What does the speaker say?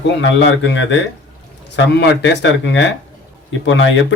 நல்லா இருக்குங்க. அது செம்ம டேஸ்ட்டாக இருக்குங்க. இப்போ நான் எப்படி